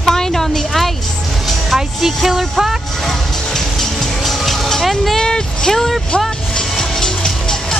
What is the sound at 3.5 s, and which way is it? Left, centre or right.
Music, centre.